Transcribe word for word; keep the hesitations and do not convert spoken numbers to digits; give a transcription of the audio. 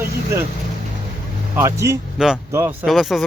Їде. А, ті? Да. Да, все. Колеса.